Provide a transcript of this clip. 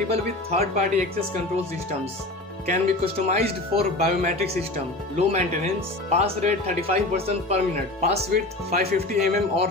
With third-party access control systems. Can be customized for biometric system. Low maintenance, pass rate 35% per minute, pass width 550 mm or